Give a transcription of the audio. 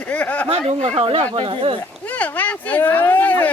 มาดุงกับเขาแล้วพุ่นน่ะเออ เออวางสิ